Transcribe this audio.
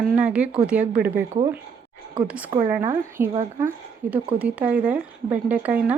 ಚೆನ್ನಾಗಿ ಕುದಿಯೋಕೆ ಬಿಡಬೇಕು. ಕುದಿಸ್ಕೊಳ್ಳೋಣ. ಇವಾಗ ಇದು ಕುದೀತಾ ಇದೆ. ಬೆಂಡೆಕಾಯಿನ.